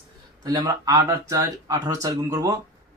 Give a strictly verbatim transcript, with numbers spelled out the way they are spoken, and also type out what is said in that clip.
তাহলে আমরা আট আর চার, আঠারো চার গুণ করবো।